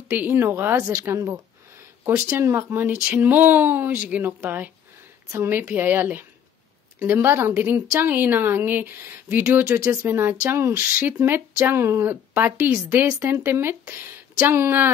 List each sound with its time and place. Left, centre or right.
0.1 s a woman's voice: right
5.6 s speech: right
9.8 s speech: right